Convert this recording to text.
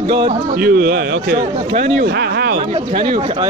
God. You, okay. So can you? How? Can you?